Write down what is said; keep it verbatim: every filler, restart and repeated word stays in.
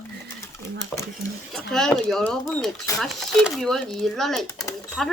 이마 그리고 자, 그리고 여러분들 제가 십이월 이일 날에 이사를.